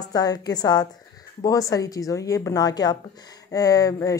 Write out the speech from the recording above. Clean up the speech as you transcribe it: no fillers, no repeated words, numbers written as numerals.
के साथ बहुत सारी चीज़ों ये बना के आप।